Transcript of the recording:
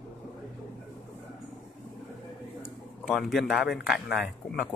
Còn viên đá bên cạnh này cũng là của.